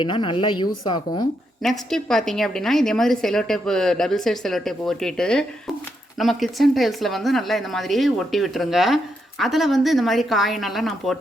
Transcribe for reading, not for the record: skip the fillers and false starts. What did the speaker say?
நல்லா யூஸ் ஆகும். Next tip பார்த்தீங்க அப்படின்னா இதே மாதிரி cello tape, double side cello tape ஒட்டிட்டு நம்ம கிச்சன் டைல்ஸில் வந்து நல்லா இந்த மாதிரி ஒட்டி விட்டுருங்க. அதில் வந்து இந்த மாதிரி காயினெல்லாம் நான் போட்டு.